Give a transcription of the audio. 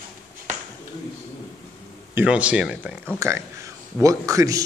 You don't see anything. Okay. What could